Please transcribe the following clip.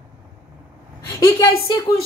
E que as circunstâncias